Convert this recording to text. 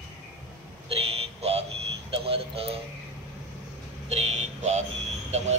Shri Swami Samarth. Shri Swami Samarth.